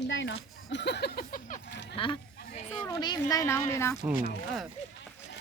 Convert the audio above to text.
ได้เนาะ ฮะ สู้ลุงดีมันได้เนาะลุงดีเนาะ เออ